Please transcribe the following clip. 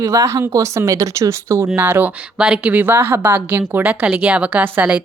వివాహం కోసం ఎదురు చూస్తూ ఉన్నారో వారికి వివాహ భాగ్యం కూడా కలిగే అవకాశాలు.